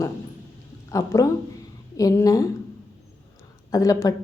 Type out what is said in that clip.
அப்புறம் எண்ணெய் அதில்.